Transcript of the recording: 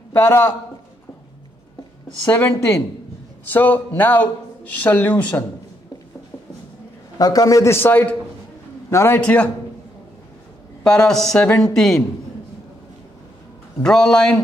Para 17. So now solution. Now come here this side. Now right here. Para 17. Draw line.